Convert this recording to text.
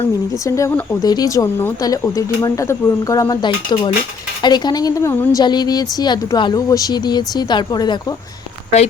Mini কিচেনটা এখন ওদেরই জন্য, তাহলে ওদের ডিমান্ডটা তো পূরণ করা আমার দায়িত্ব বলো। আর এখানে কিন্তু আমি উনুন জ্বালিয়ে দিয়েছি আর দুটো আলু বসিয়ে দিয়েছি। তারপরে দেখো প্রায়।